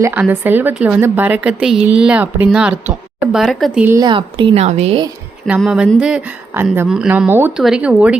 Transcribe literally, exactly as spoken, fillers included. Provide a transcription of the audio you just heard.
அந்த செல்வத்தில் வந்து பரக்கத்தே இல்லை அப்படின்னு தான் அர்த்தம். பரக்கத்து இல்லை அப்படின்னாவே நம்ம வந்து அந்த நம்ம மவுத் வரைக்கும் ஓடி.